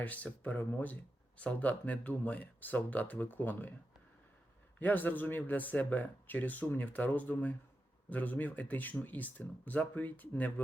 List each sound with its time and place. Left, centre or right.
0.0 s speech: left
4.8 s speech: left